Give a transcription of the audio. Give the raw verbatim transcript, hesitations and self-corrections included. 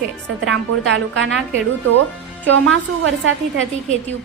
સંતરામપુર તાલુકાના ખેડૂતો ચોમાસું વરસાદથી થતી ખેતી.